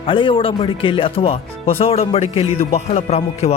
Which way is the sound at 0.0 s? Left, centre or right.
Left.